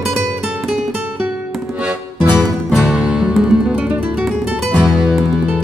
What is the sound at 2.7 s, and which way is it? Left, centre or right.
Music, centre.